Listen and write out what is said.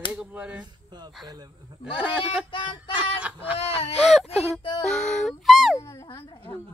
Sí, compadre. Voy a cantar suavecito. Alejandra.